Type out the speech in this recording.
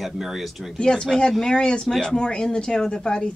Had Marius doing things like that. Yes, we had Marius much more in the Tale of the Fatti.